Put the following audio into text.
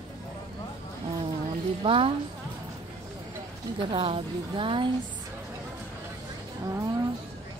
Oh, di ba? Grabe, guys. Ah.